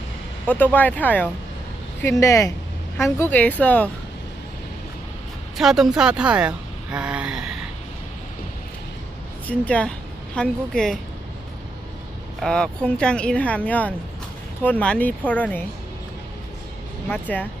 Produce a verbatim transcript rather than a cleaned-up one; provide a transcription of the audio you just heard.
오토바이 타요. 근데 한국에서 자동차 타요. 아, 진짜 한국에 어, 공장 일하면 돈 많이 벌어네. 맞아.